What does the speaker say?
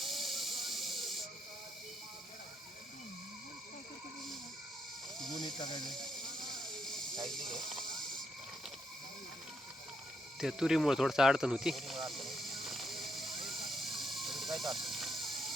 गोणी टाकायचं. त्या तुरीमुळे थोडंसं अडचण होती. काहीच अडचण.